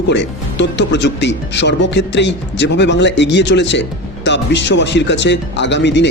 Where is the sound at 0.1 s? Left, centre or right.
Left.